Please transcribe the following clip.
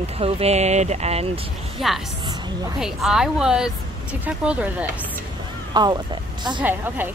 COVID and... Yes. Okay, I was TikTok world or this? All of it. Okay.